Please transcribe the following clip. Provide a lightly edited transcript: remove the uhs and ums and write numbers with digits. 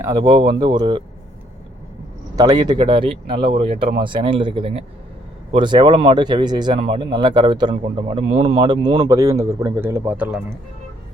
அதுபோக வந்து ஒரு தலையீத்து கிடாரி நல்ல ஒரு 8.5 மாதம் செனையில் இருக்குதுங்க. ஒரு செவல மாடு, ஹெவி சைஸான மாடு, நல்ல கறவைத்திறன் கொண்ட மாடு. 3 மாடு 3 பதிவு இந்த விற்பனை பதிவில் பார்த்துடலாமுங்க.